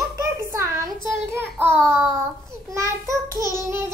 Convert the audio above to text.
आपका एग्जाम चल रहा है और मैं तो खेलने।